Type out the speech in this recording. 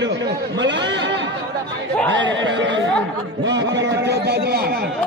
ملا اهڙي پهلوان واه پهلوان چوباز واه.